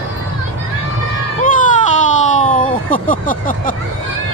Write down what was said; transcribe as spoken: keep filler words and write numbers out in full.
Wow!